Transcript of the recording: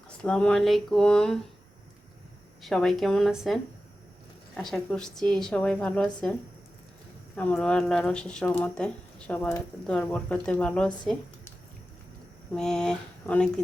আসসালামু আলাইকুম, সবাই কেমন আছেন? আশা করছি সবাই ভালো আছেন। আমরাও আল্লাহর অশেষ রহমতে সবার দোয়ার বরকতে ভালো আছি। মেয়ে অনেকদিন।